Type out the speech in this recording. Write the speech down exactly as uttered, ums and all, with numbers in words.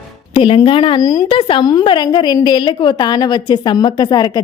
తెలంగాణ అంతా సంబరంగా రెండేళ్లకు ఓ తాన వచ్చే సమ్మక్క సారక్క.